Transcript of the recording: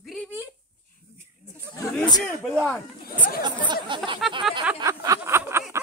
Греби. Греби, блядь!